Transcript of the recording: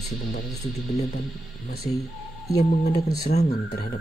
1478 Masehi, ia mengadakan serangan terhadap